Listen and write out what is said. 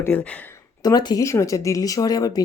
Hotel. তোমরা ঠিকই শুনেছো, দিল্লি শহরে আবার।